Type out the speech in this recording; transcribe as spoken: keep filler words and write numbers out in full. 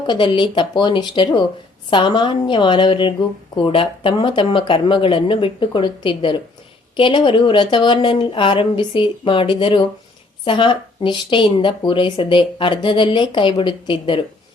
ಲೋಕದಲ್ಲಿ ತಪೋನಿಷ್ಠರು ಸಾಮಾನ್ಯ ಮಾನವರಿಗೂ ಕೂಡ ತಮ್ಮ ತಮ್ಮ ಕರ್ಮಗಳನ್ನು ಬಿಟ್ಟುಕೊಡುತ್ತಿದ್ದರು. ಕೆಲವರು ವ್ರತವನ್ನು ಆರಂಭಿಸಿ ಮಾಡಿದರೂ ಸಹ ನಿಷ್ಠೆಯಿಂದ ಪೂರೈಸದೆ ಅರ್ಧದಲ್ಲೇ ಕೈಬಿಡುತ್ತಿದ್ದರು.